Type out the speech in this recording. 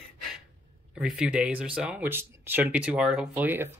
Every few days or so, which shouldn't be too hard, hopefully, if